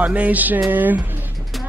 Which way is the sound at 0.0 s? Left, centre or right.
Right.